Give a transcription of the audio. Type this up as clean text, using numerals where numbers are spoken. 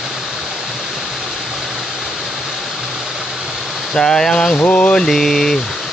Sayang ang huli.